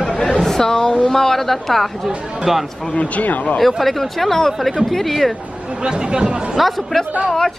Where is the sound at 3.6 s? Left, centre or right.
Centre.